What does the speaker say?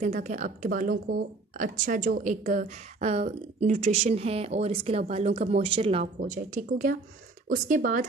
हैं ताकि आपके बालों को अच्छा जो एक न्यूट्रिशन है और इसके अलावा बालों का मॉइस्चर लॉक हो जाए। ठीक हो गया। उसके बाद।